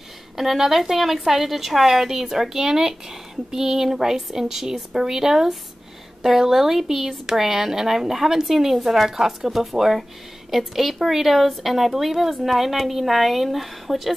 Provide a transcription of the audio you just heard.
And another thing I'm excited to try are these organic bean rice and cheese burritos. They're Lillybee's brand, and I haven't seen these at our Costco before. It's 8 burritos, and I believe it was $9.99, which is